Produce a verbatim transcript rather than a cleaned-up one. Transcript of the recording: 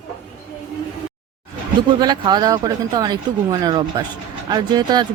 দুপুরবেলা খাওয়া দাওয়া করে কিন্তু আমার একটু ঘুমানোর অভ্যাস, আর যেহেতু আজ।